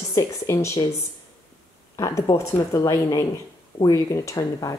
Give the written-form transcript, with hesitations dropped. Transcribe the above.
To 6 inches at the bottom of the lining where you're going to turn the bag.